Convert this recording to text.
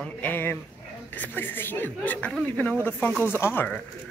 And this place is huge. I don't even know where the Funkos are.